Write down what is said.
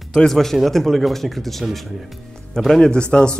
To jest właśnie, na tym polega właśnie krytyczne myślenie. Nabranie dystansu.